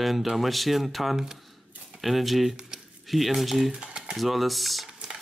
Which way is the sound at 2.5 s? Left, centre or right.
Centre.